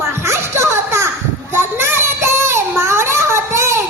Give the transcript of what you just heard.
महाराष्ट्र होता. जगणारे ते मावळे होते.